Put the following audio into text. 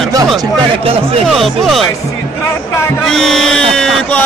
TikTok, aquela assim, aquela assim. Pô. Vai se tratar, garoto. Ih,